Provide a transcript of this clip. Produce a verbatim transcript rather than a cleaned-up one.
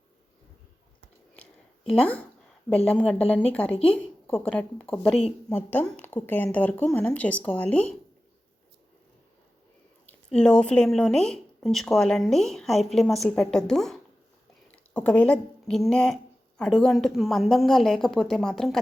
ఇలా బెల్లం గడ్డలన్నీ కరిగి కోకోనట్ కొబ్బరి మొత్తం కుక్ అయ్యేంత వరకు మనం చేసుకోవాలి. లో ఫ్లేమ్లోనే ఉంచుకోవాలండి, హై ఫ్లేమ్ అసలు పెట్టొద్దు. ఒకవేళ గిన్నె అడుగంటు మందంగా లేకపోతే మాత్రం.